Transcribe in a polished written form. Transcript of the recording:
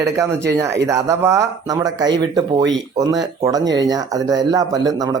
എടുക്കാന്ന് വെച്ച് കഴിഞ്ഞാൽ ഇത് അഥവാ നമ്മുടെ കൈ വിട്ട് പോയി ഒന്ന് കുടഞ്ഞു കഴിഞ്ഞാൽ അതിന്റെ എല്ലാ പല്ലും നമ്മുടെ